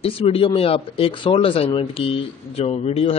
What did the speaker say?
इस वीडियो में आप एक सोल्ड असाइनमेंट की जो वीडियो है।